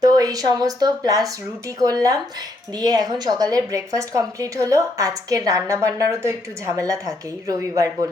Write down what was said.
তো এই সমস্ত প্লাস রুটি করলাম, দিয়ে এখন সকালের ব্রেকফাস্ট কমপ্লিট হলো। আজকের রান্না বান্নারও তো একটু ঝামেলা থাকেই রবিবার বলে।